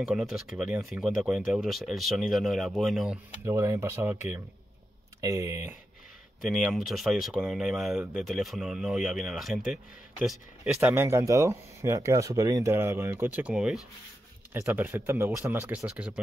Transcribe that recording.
Con otras que valían 50 o 40 euros, el sonido no era bueno. Luego también pasaba que tenía muchos fallos cuando una llamada de teléfono no oía bien a la gente. Entonces, esta me ha encantado, queda súper bien integrada con el coche, como veis. Está perfecta, me gusta más que estas que se ponen.